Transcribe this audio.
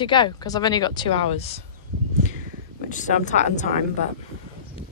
To go, because I've only got 2 hours, which so I'm tight on time, but.